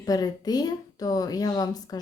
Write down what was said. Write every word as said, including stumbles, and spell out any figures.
Перейти, то я вам скажу.